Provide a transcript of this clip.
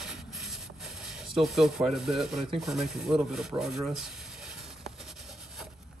Still feel quite a bit, but I think we're making a little bit of progress.